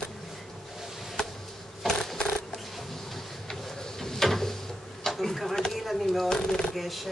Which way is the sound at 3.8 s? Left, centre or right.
Centre.